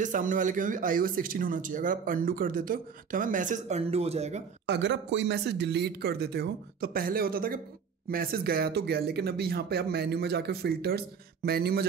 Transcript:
सामने वाले के में भी iOS 16 होना चाहिए। अगर आप अंडू कर देते हो तो हमें मैसेज अंडू हो जाएगा। अगर आप कोई मैसेज डिलीट कर देते हो तो पहले होता था कि मैसेज गया तो गया, लेकिन अभी यहाँ पे आप मेन्यू में जाकर फिल्टर्स, मेन्यू में।